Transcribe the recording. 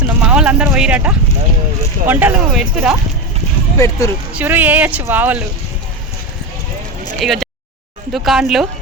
మా వాళ్ళు అందరు పోయిరట. వంటలు పెడుతురా? పెడుతురు. షురు చేయొచ్చు మా వాళ్ళు. ఇక దుకాన్లు.